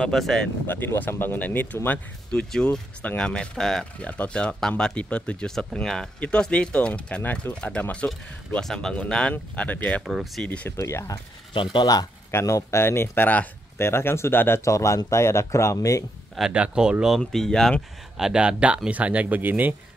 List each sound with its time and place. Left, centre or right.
0.0 s speech: centre
0.7 s speech: left
2.3 s speech: centre
4.0 s speech: left
6.1 s speech: left
8.6 s speech: centre
10.8 s speech: left
11.8 s speech: left
12.3 s speech: left
13.7 s speech: left
14.6 s speech: left
16.5 s speech: centre
17.2 s speech: centre
18.1 s speech: centre; by 19.7 s right